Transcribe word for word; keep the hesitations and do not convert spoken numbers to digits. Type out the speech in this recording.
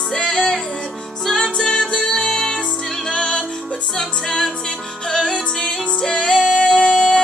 Said sometimes it lasts in love, but sometimes it hurts instead.